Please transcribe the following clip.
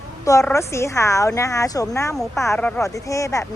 ตัวรถสีขาวนะคะโฉมหน้าหมูป่าหล่อๆเท่ๆแบบ